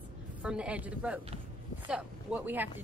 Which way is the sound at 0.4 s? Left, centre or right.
Centre.